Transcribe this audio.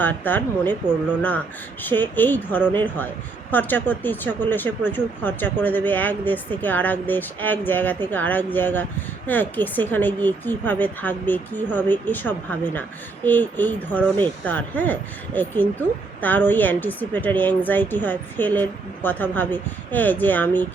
আর তার মনে পড়লো না। সে এই ধরনের হয়। খরচা করতে ইচ্ছা করলে সে প্রচুর খরচা করে দেবে, এক দেশ থেকে আর এক দেশ, এক জায়গা থেকে আর এক জায়গা, হ্যাঁ, কে সেখানে গিয়ে কীভাবে থাকবে, কী হবে, এসব ভাবে না। এই ধরনের তার, হ্যাঁ, কিন্তু তার ওই অ্যান্টিসিপেটারি অ্যাংজাইটি হয়, ফেলের কথা ভাবে, হ্যাঁ, যে আমি।